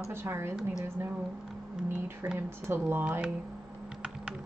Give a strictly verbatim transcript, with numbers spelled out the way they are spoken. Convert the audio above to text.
Avatar, isn't he? There's no need for him to lie.